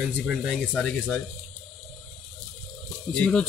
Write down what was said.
Fancy print आएंगे सारे के सारे। इसमें तो।